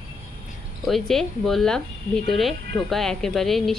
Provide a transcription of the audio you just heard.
ওই যে বললাম, ভিতরে ঢোকা একেবারে।